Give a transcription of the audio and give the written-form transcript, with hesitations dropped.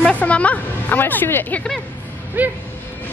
For Mama? I want to shoot it. Here, come here. Come here.